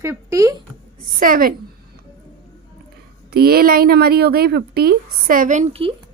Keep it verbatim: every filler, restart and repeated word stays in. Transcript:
Fifty seven. तो ये line हमारी हो गई फिफ्टी सेवन की।